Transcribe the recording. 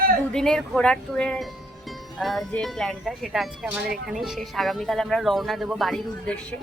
দুদিনের ঘোরার ট্যুরের যে প্ল্যানটা সেটা আজকে আমাদের এখানেই শেষ। আগামীকাল আমরা রওনা দেবো বাড়ির উদ্দেশ্যে।